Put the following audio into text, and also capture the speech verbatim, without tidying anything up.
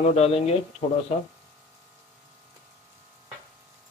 डालेंगे थोड़ा सा।